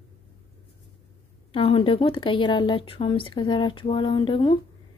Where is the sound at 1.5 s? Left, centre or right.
Left.